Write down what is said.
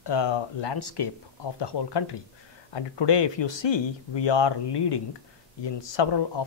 landscape of the whole country. And today, if you see, we are leading in several of